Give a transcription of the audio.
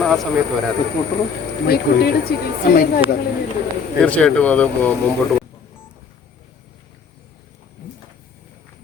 ആ സമയത്ത് വരാതെ. ഈ കുട്ടിയുടെ ചികിത്സയുടെ കാര്യങ്ങളിൽ തീർച്ചയായിട്ടും അത് മുമ്പോട്ട്.